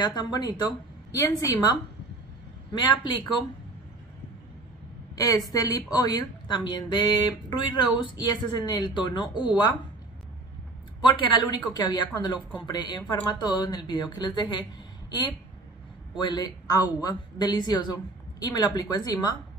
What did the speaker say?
Tan bonito. Y encima me aplico este lip oil también de Ruby Rose, y este es en el tono uva, porque era el único que había cuando lo compré en Farmatodo en el video que les dejé, y huele a uva, delicioso. Y me lo aplico encima.